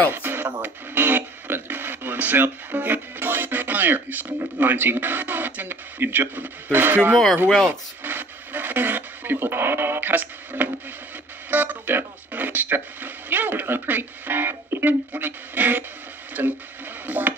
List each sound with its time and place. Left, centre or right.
0.1 s radio: right
0.6 s speech: right
7.4 s speech: centre
8.0 s speech: right
16.4 s a sound: right